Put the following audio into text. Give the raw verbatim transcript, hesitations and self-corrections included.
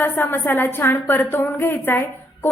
असा मसाला छान परतवून घ्यायचा आहे.